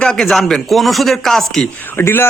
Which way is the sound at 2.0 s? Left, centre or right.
Left.